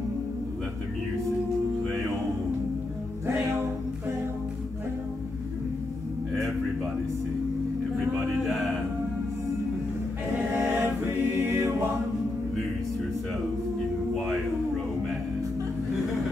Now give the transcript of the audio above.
Let the music play on. Play on, play on, play on. Everybody sing, everybody dance. Everyone. Lose yourself in wild romance.